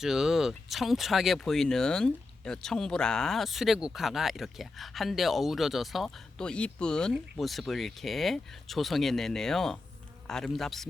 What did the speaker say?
아주 청초하게 보이는 청보라 수레국화가 이렇게 한데 어우러져서 또 이쁜 모습을 이렇게 조성해 내네요. 아름답습니다.